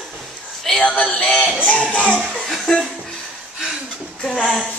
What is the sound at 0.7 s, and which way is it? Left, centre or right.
Speech, centre.